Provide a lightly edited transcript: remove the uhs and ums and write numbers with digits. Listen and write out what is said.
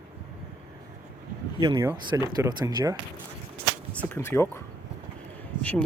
Yanıyor selektör atınca. Sıkıntı yok. Şimdi